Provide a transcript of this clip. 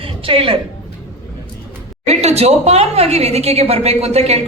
Trailer. ದಯವಿಟ್ಟು ಜೋಪಾನವಾಗಿ ವೇದಿಕೆಗೆ ಬರಬೇಕು ಅಂತ ಕೇಳ್ಕೊ.